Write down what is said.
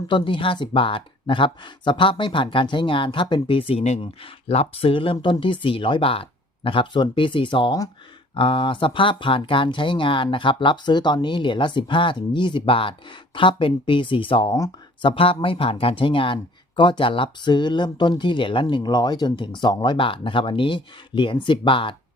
ต้นที่ 50 บาทนะครับ สภาพไม่ผ่านการใช้งานถ้าเป็นปี 41 รับซื้อเริ่มต้นที่ 400 บาทนะครับ ส่วนปี 42 สภาพผ่านการใช้งานนะครับ รับซื้อตอนนี้เหรียญละ 15-20 บาท ถ้าเป็นปี 42 สภาพไม่ผ่านการใช้งาน ก็จะรับซื้อเริ่มต้นที่เหรียญละ 100 จนถึง 200 บาทนะครับ อันนี้เหรียญ10 บาท